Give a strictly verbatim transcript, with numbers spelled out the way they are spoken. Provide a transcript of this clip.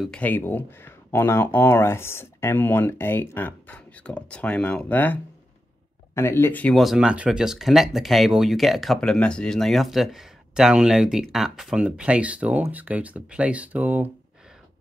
Cable on our R S M one A app. Just got a timeout there. And it literally was a matter of just connect the cable. You get a couple of messages. Now you have to download the app from the Play Store. Just go to the Play Store.